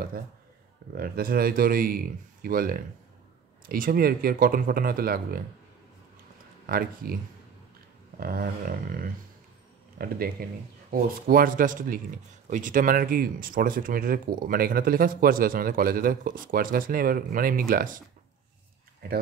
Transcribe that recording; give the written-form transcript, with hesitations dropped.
কথা। এবার তাছাড়া ওই তোর ওই কী বলে এইসবই আর কি। আর কটন ফটন হয়তো লাগবে আর কি। আর একটু দেখে নি। ও, কোয়ার্টজ গ্লাসটা লিখিনি, ওই যেটা মানে আর কি ফটোস্পেকট্রোমিটারে, মানে এখানে তো লেখা কোয়ার্টজ গ্লাস, আমাদের কলেজে তো কোয়ার্টজ গ্লাস নেই, এবার মানে এমনি গ্লাস। এটা।